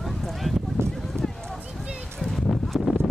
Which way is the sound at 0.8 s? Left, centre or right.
Right.